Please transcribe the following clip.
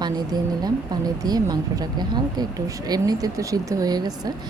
পানি দিয়ে নিলাম। পানি দিয়ে মাংসটাকে হালকা একটু, এমনিতে তো সিদ্ধ হয়ে গেছে।